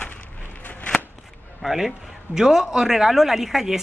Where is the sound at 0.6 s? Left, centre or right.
Left.